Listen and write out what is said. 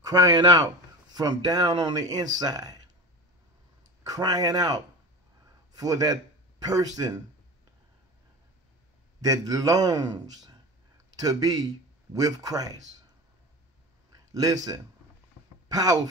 Crying out from down on the inside. Crying out for that person that longs to be with Christ. Listen, powerful.